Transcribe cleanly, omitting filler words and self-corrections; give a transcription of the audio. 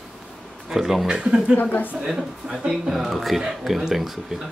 Quite long, right? August. Then I think Okay, thanks. Okay.